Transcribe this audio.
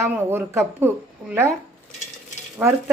ஒரு கப்பு உள்ள வறுத்த.